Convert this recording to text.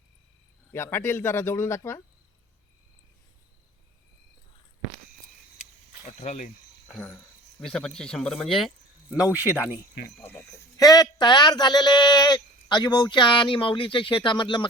या पाटील, जरा जवळून दाखवा. 18 लाईन. 20 25 100 म्हणजे 900 दाणे. हे तयार झालेले आजूभाऊच्या आणि माऊलीच्या शेतामधलं.